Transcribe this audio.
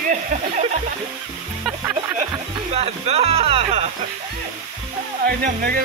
Baba. Ai, nyam lagi.